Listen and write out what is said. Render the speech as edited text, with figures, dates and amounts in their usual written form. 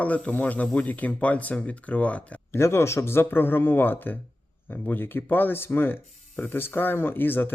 То можна будь-яким пальцем відкривати. Для того, щоб запрограмувати будь-який палець, ми притискаємо і затримуємо.